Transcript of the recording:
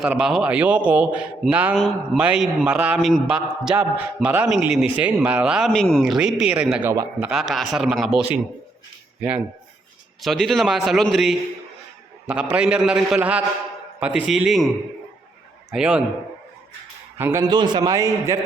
Trabaho, ayoko ng may maraming back job, maraming linisin, maraming repair na gawa. Nakakaasar, mga bossing. Ayan. So dito naman sa laundry, naka-primer na rin to lahat, pati ceiling. Ayun. Hanggang doon sa may dirt.